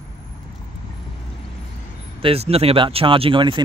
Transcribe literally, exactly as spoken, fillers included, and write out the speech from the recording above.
There's nothing about charging or anything.